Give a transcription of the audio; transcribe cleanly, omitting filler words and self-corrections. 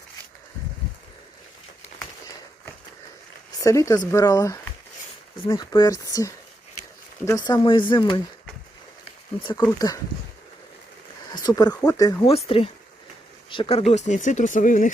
Все літо збирала з них перці до самої зими. Ну, це круто. Суперхоти, гострі, шикардосні, цитрусовий у них.